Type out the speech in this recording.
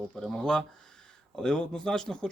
Перемогла. Але однозначно хочу.